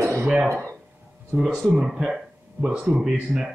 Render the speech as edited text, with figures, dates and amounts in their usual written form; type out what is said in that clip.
The well. So we've got a stone lined pit with a stone base in it.